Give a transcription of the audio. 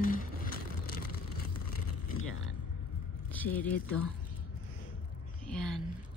Diyan. Si dito. Ayan.